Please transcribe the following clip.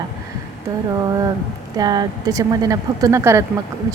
तर त्याच्यामध्ये ना फक्त नकारात्मक.